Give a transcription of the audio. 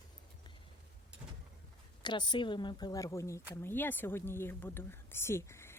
Красивими пеларгонійками. Я сьогодні їх буду всі.